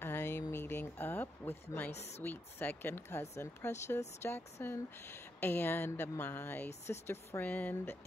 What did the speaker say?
I'm meeting up with my sweet second cousin, Precious Jackson, and my sister friend.